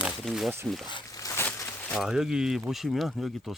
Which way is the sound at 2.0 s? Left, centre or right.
Centre.